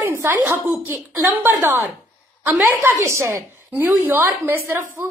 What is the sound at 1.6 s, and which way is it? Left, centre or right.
Speech, right.